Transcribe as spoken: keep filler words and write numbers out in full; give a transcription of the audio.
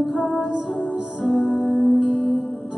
Cause her side.